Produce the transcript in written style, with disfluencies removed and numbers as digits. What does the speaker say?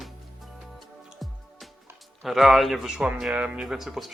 Realnie wyszła mnie mniej więcej po